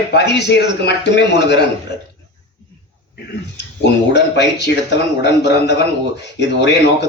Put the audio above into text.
பதிவு செய்யறதுக்கு மட்டுமே 3 பேரை அனுப்புறாரு. உன் உடன் பயிற்சி எடுத்தவன், உடன் பிறந்தவன், இது ஒரே நோக்க.